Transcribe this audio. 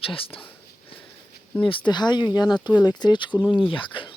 Чесно. Не встигаю я на ту електричку, ну ніяк.